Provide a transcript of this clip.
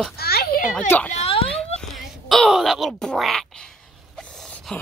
Oh my god. Oh, that little brat.